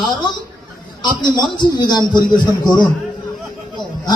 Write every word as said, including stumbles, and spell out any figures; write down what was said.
হারুন, আপনি মঞ্চে গান পরিবেশন করুন।